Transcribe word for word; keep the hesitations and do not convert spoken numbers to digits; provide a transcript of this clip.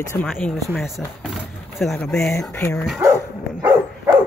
To my English master. I feel like a bad parent.